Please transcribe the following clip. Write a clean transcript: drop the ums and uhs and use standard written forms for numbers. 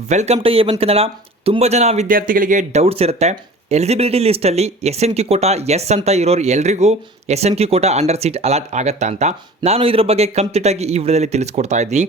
Welcome to A1 Kannada. ತುಂಬ ಜನ ವಿದ್ಯಾರ್ಥಿಗಳಿಗೆ ಡೌಟ್ಸ್ ಇರುತ್ತೆ, ಎಲಿಜಿಬಿಲಿಟಿ ಲಿಸ್ಟಲ್ಲಿ SNQ quota S ಅಂತ ಇರೋರು ಎಲ್ರಿಗೂ SNQ quota under seat allot ಆಗತ್ತಾ ಅಂತ. ನಾನು ಇದ್ರ ಬಗ್ಗೆ ಕಂಪ್ಲೀಟಾಗಿ ಈ ವಿಡಿಯೋದಲ್ಲಿ ತಿಳಿಸ್ಕೊಡ್ತಾ ಇದ್ದೀನಿ.